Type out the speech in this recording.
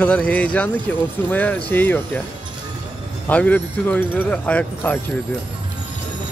Kadar heyecanlı ki oturmaya şeyi yok ya. Habire bütün oyunları ayakta takip ediyor.